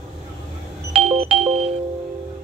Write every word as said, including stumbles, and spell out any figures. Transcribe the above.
(no speech)